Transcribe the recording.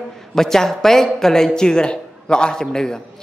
បើចាស់ពេកក៏លែងជឿដែរ វាអស់ជំនឿ។